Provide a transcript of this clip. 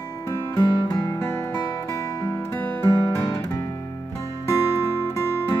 (no speech)